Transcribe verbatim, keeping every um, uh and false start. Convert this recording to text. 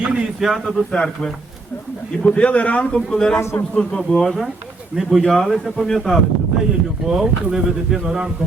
І свята до церкви. І будили ранком, коли ранком служба Божа, не боялися, пам'ятали, що це є любов, коли ви дитину ранком.